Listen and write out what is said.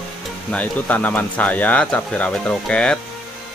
Nah, itu tanaman saya, cabai rawit roket.